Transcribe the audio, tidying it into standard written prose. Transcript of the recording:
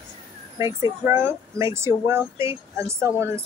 Makes it grow, makes you wealthy, and so on and